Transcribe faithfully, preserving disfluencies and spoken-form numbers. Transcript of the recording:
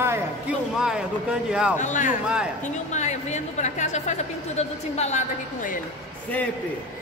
Maia, Quinho Maia, do Candeal. Quinho Maia. Quinho Maia, vindo pra cá, já faz a pintura do Timbalada aqui com ele. Sempre.